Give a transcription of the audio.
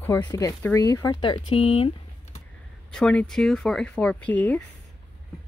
Of course, you get 3 for 13, 22 for a 4-piece.